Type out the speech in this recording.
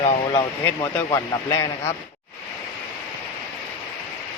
เรา test มอเตอร์ก่อนอันดับแรกนะครับ